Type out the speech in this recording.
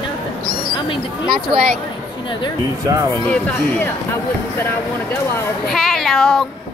Nothing. I mean, the keys are That's what. Nice, you know, they're Beech Island is the key. Yeah, I wouldn't, but I want to go all the way. Hello.